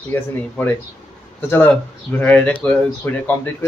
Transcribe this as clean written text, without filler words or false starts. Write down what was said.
ঠিক আছে নি পরে। তো চলো ঘোরাঘুরিটা করে কমপ্লিট করে।